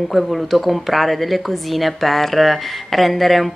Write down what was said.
Comunque voluto comprare delle cosine per rendere un